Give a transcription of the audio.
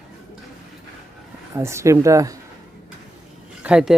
আইসক্রিমটা খাইতে।